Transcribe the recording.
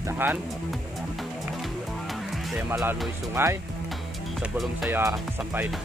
Dahan. Saya melalui sungai sebelum saya sampai di